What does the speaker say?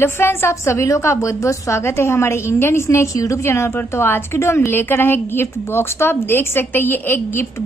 Hello friends, आप सभी लोगों का बहुत बहुत स्वागत है हमारे Indian snacks YouTube channel पर। तो आज की हम लेकर आए हैं गिफ्ट बॉक्स। तो आप देख सकते हैं ये एक गिफ्ट।